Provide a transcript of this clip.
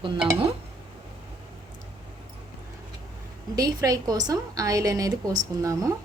Deep fry కోసం oil అనేది పోసుకుందాము.